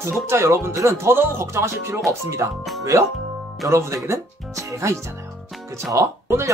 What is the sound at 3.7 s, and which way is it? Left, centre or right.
Speech, right.